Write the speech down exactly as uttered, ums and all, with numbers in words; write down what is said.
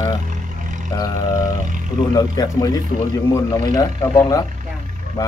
អឺរស់នៅផ្ទះថ្មីនេះស្រួលជាងមុនណាមីណាបងណា។ ចា។